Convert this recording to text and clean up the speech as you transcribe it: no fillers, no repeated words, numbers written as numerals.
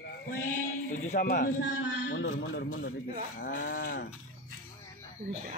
Poin 7 sama. 7 sama. Mundur, mundur, mundur dikit. Ah.